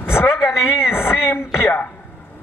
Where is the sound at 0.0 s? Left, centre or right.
Left.